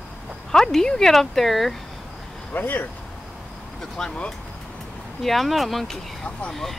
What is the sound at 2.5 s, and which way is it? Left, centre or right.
Speech, left.